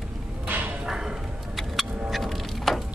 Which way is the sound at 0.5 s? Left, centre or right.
Right.